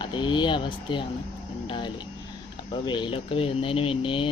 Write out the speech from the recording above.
അതേ അവസ്ഥയാണ് ഉണ്ടാകൽ. അപ്പോൾ വെയിലൊക്കെ വരുന്നതിന് മുന്നേ.